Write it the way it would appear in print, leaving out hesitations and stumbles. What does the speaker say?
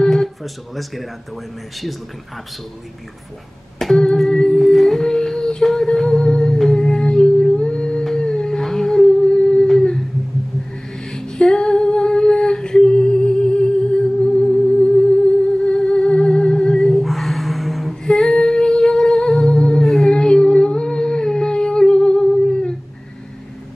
First of all, let's get it out the way, man. She's looking absolutely beautiful. Llorona, Llorona, Llorona, llévame al río. Ay, Llorona, Llorona, Llorona.